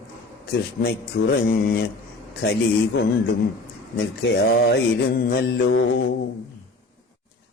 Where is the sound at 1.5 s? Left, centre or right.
Left.